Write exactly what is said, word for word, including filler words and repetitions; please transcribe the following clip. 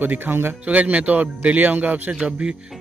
दिखाऊंगा। So guys मैं तो डेली आऊँगा आपसे जब भी।